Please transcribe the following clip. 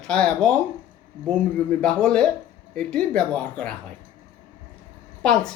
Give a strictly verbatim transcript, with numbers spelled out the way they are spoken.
এবং বমি বমি ভাব হলে এটি ব্যবহার করা হয়। পালসি।